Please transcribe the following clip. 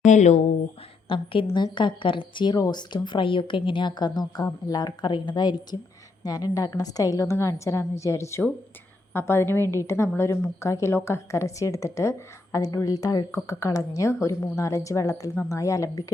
Hello, നമുക്കിന്ന് കക്കയിറച്ചി റോസ്റ്റും ഫ്രൈയും ഒക്കെ എങ്ങനെയാക്കാമെന്ന് നോക്കാം. എല്ലാവർക്കും അറിയണതായിരിക്കും. ഞാൻ ഉണ്ടാക്കുന്ന സ്റ്റൈലൊന്ന് കാണിച്ചു തരാമെന്ന് വിചാരിച്ചു. അപ്പോൾ അതിന് വേണ്ടിയിട്ട് നമ്മളൊരു 3/4 കിലോ കക്കയിറച്ചി എടുത്തിട്ട് അതിന്റെ ഉള്ളിൽ അഴുക്കൊക്കെ കളഞ്ഞ് ഒരു 3-4-5 വെള്ളത്തിൽ നന്നായി അലമ്പി.